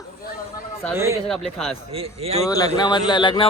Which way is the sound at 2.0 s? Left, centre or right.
Right.